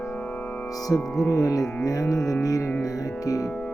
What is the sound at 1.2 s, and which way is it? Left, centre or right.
Music, left.